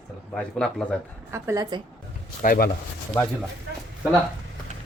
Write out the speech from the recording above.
चला, भाजी पण आपलाच आहे. आपलाच आहे. काय बाला भाजीला चला.